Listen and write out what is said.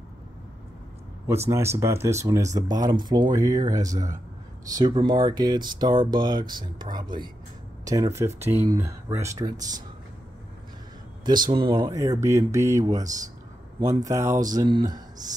What's nice about this one is the bottom floor here has a supermarket, Starbucks, and probably 10 or 15 restaurants. This one on Airbnb was 1,000.